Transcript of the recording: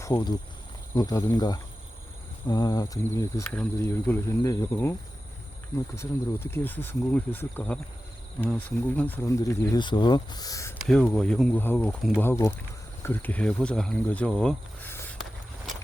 포드라든가 등등의 그 사람들이 열거를 했네요. 그 사람들은 어떻게 해서 성공을 했을까? 성공한 사람들에 대해서 배우고 연구하고 공부하고 그렇게 해보자 하는 거죠.